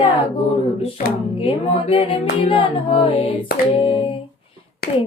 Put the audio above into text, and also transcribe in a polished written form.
গুরুর সঙ্গে মোদের মিলন হয়েছে।